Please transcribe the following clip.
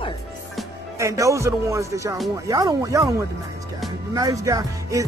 And those are the ones that y'all want. Y'all don't want the nice guy. The nice guy,